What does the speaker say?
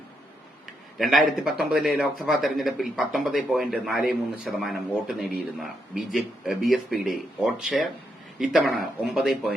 2019-ലെ ലോക്സഭാ തെരഞ്ഞെടുപ്പിൽ 19.43% vote നേടിയിരുന്ന ബിഎസ്പിയുടെ vote share ഇത്തവണ 9.